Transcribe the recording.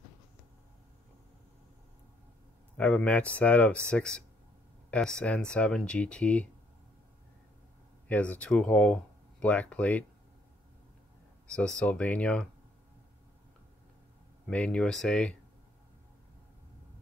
I have a match set of 6SN7 GT. It has a 2-hole black plate. It says Sylvania, made in USA.